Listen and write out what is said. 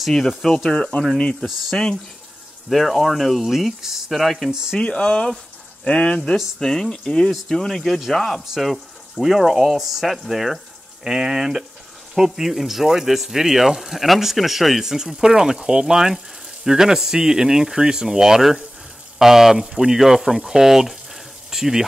See the filter underneath the sink. There are no leaks that I can see of, and this thing is doing a good job. So we are all set there, and hope you enjoyed this video. And I'm just going to show you, since we put it on the cold line, you're going to see an increase in water when you go from cold to the